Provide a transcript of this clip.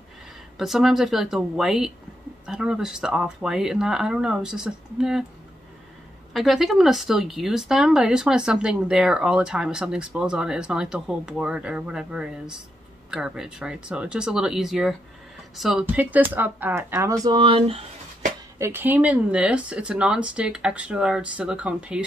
But sometimes I feel like the white, I don't know if it's just the off-white and that, I don't know, it's just a, I think I'm gonna still use them, but I just wanted something there all the time. If something spills on it, it's not like the whole board or whatever is garbage, right? So it's just a little easier. So pick this up at Amazon. It came in this. It's a non-stick extra large silicone pastry.